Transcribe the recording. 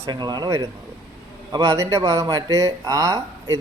ങ്ങളാണ് വരുന്നത്. അപ്പോൾ അതിന്റെ ഭാഗമായിട്ട് ആ.